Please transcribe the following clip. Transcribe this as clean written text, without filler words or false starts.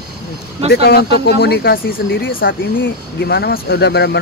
Tapi kalau untuk komunikasi sendiri saat ini gimana, Mas? Udah benar-benar.